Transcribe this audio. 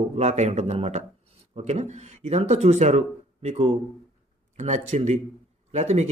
Lock అయి ఉంటుంది అనమాట. ఓకేనా? ఇదంతా చూశారు, మీకు నచ్చింది, లేకపోతే మీకు.